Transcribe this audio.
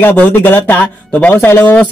बहुत ही गलत था। तो बहुत सारे लोगों को।